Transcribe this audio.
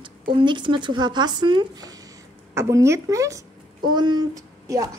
Um nichts mehr zu verpassen, abonniert mich und ja.